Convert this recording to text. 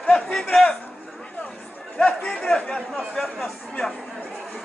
30 درهم، 30 درهم، فيها 12، فيها 12، 600.